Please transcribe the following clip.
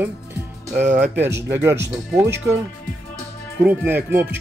Опять же, для гаджетов полочка. Крупная кнопочка.